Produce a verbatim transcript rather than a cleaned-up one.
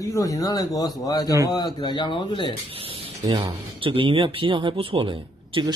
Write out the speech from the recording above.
语重心长的跟我说，叫我给他养老去嘞。哎呀，这个应该品相还不错嘞，这个。